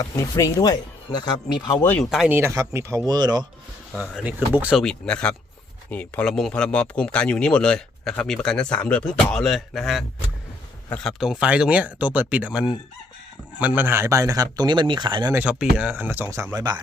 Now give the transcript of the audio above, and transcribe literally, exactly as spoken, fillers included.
มีฟรีด้วยนะครับ มี power อยู่ใต้นี้นะครับ มี power เนาะอ่าอันนี้คือ book service นะครับ นี่พรบงพรบกรมการอยู่นี่หมดเลยนะครับ มีประกันชั้นสามเลยเพิ่งต่อเลยนะฮะ นะครับ ตรงไฟตรงเนี้ยตัวเปิดปิดอ่ะมัน มันมันหายไปนะครับ ตรงนี้มันมีขายนะใน Shopee นะอันละสองสามร้อยบาท